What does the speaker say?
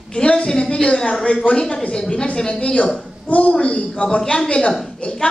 Creó el cementerio de la Recoleta, que es el primer cementerio público, porque antes el